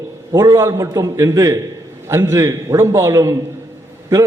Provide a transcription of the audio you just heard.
பொருளால் மட்டும் என்று அன்று உடம்பாலும் பிற.